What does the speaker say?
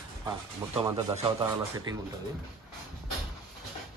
మొత్తం అంతా దశావతారాల సెట్టింగ్ ఉంటుంది.